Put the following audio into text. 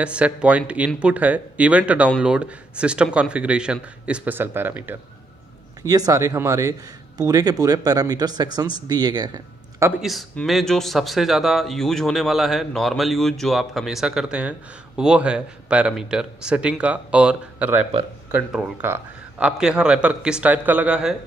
Set point input है, event download, system configuration, special parameter. ये सारे हमारे पूरे के पूरे पैरामीटर सेक्शंस दिए गए हैं। अब इसमें जो सबसे ज़्यादा यूज होने वाला है, नॉर्मल यूज जो आप हमेशा करते हैं, वो है पैरामीटर सेटिंग का और रैपर कंट्रोल का। आपके यहाँ रैपर किस टाइप का लगा है?